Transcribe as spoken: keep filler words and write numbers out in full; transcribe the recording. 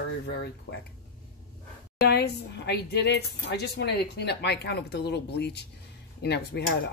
Very, very quick. Guys, I did it. I just wanted to clean up my counter with a little bleach, you know, because we had